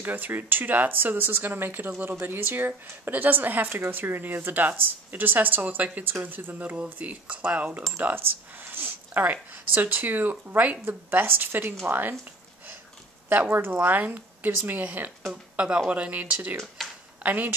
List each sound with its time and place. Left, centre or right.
0.0 s speech: right
6.8 s speech: right
8.0 s speech: right
13.3 s speech: right
15.5 s speech: right
16.8 s a sound: centre
17.2 s speech: right